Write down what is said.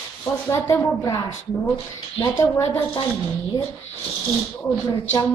Посветимо брашно, metemo na tanir i obrčamo.